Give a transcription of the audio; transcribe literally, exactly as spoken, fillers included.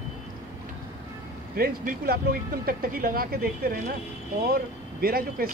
Friends बिल्कुल आप लोग एकदम टकटकी लगा के देखते रहना। और मेरा जो